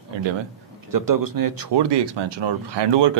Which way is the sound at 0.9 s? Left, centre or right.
Right.